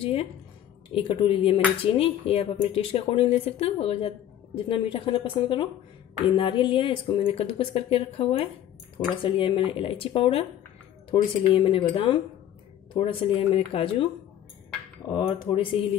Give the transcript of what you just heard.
है। एक कटोरी लिया मैंने चीनी, ये आप अपने टेस्ट के अकॉर्डिंग ले सकते हो, अगर जितना मीठा खाना पसंद करो। ये नारियल लिया है, इसको मैंने कद्दूकस करके रखा हुआ है। थोड़ा सा लिया है मैंने इलायची पाउडर, थोड़ी सी लिए मैंने बादाम, थोड़ा सा लिया है मैंने काजू और थोड़े से ही।